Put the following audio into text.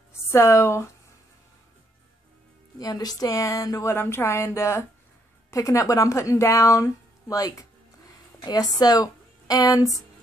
So, you understand what I'm trying to, picking up what I'm putting down, like, I guess so. And